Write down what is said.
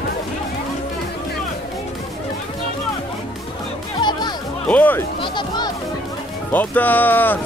Oi! Falta quanto? Falta.